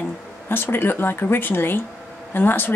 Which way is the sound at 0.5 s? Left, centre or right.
Left.